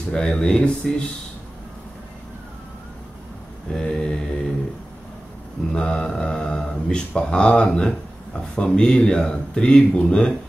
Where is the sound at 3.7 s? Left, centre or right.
Centre.